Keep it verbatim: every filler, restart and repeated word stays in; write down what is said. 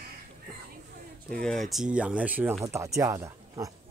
这个鸡养来是让它打架的啊。